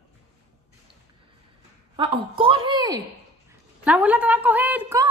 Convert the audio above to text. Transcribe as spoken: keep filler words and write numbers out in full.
Uh oh, ¡corre! La abuela te va a coger, corre.